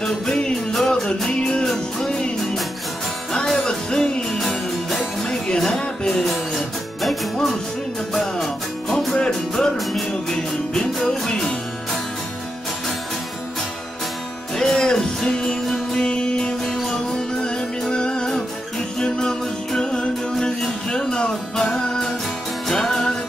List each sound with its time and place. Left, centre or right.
0.0 s music: centre
3.5 s music: centre
4.4 s music: centre
5.2 s music: centre
6.2 s music: centre
9.1 s music: centre
14.5 s music: centre